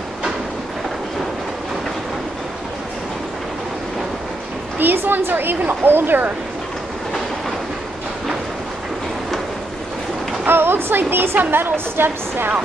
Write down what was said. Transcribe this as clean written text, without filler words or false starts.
These ones are even older. Oh, it looks like these have metal steps now.